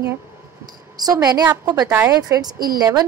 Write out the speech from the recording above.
है। सो मैंने आपको बताया है फ्रेंड्स, 11